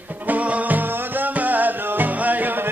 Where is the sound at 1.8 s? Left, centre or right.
Right.